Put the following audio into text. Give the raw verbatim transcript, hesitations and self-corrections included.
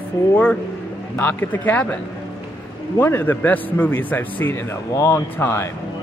Four, Knock at the Cabin. One of the best movies I've seen in a long time.